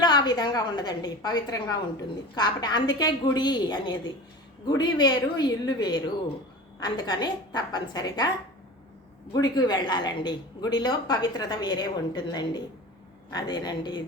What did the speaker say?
ఆ విధంగా ఉండదండి, పవిత్రంగా ఉంటుంది. కాబట్టి అందుకే గుడి అనేది, గుడి వేరు ఇల్లు వేరు. అందుకని తప్పనిసరిగా గుడికి వెళ్ళాలండి. గుడిలో పవిత్రత వేరే ఉంటుందండి. అదేనండి.